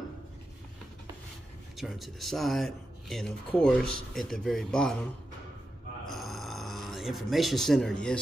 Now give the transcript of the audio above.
Turn to the side, and of course, at the very bottom, information center. Yes,